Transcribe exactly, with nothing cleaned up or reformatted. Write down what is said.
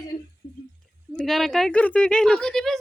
गाना काय करतोय काय?